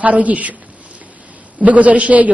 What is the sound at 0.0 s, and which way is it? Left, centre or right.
Speech, right.